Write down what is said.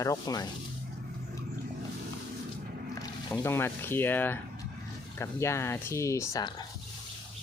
รกหน่อย ผมต้องมาเคลียร์ กับหญ้าที่สระ